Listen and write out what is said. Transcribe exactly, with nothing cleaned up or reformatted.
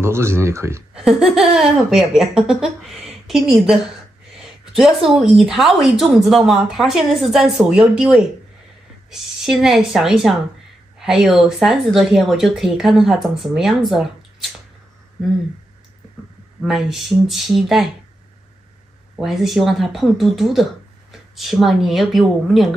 多这几天也可以。不要不要，听你的，主要是我以他为重，知道吗？他现在是占首要地位。现在想一想，还有三十多天，我就可以看到他长什么样子了。嗯，满心期待。我还是希望他胖嘟嘟的，起码脸要比我们两个。